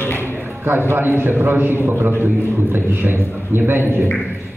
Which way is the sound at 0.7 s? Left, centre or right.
Right.